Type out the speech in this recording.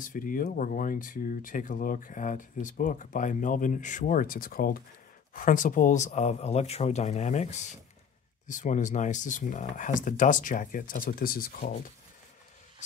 This video, we're going to take a look at this book by Melvin Schwartz. It's called Principles of Electrodynamics. This one is nice. This one has the dust jackets. That's what this is called.